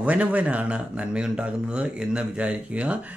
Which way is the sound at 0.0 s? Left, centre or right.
Right.